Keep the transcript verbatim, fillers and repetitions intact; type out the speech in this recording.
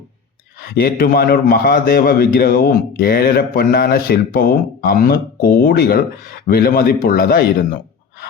ഏറ്റുമാനൂർ മഹാദേവ വിഗ്രഹവും ഏഴര പൊന്നാന ശില്പവും അന്ന് കോടികൾ വിലമതിപ്പുള്ളതായിരുന്നു.